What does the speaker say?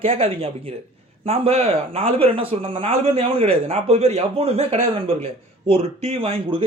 கேட்காதீங்க அப்படிங்கிறார். நாம் 4 பேர் என்ன சொல்லணும், அந்த 4 பேர் எவனும் கிடையாது, 40 பேர் எவனுமே கிடையாது நண்பர்களே. ஒரு டீ வாங்கி கொடுக்க.